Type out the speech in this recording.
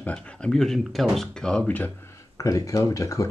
I'm using Carol's card, which a credit card, which I cut.